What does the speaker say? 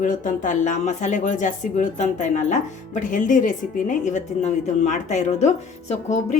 ಬೀಳುತ್ತಂತ ಅಲ್ಲ, ಮಸಾಲೆಗಳು ಜಾಸ್ತಿ ಬೀಳುತ್ತಂತ ಏನಲ್ಲ, ಬಟ್ ಹೆಲ್ದಿ ರೆಸಿಪಿನೇ ಇವತ್ತಿನ ನಾವು ಇದನ್ನು ಮಾಡ್ತಾ ಇರೋದು. ಸೊ ಕೊಬ್ಬರಿ.